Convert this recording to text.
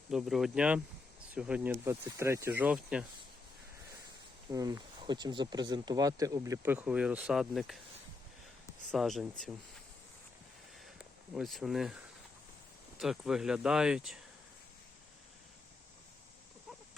Доброго дня! Сьогодні 23 жовтня. Хочемо запрезентувати обліпиховий розсадник саджанців. Ось вони так виглядають.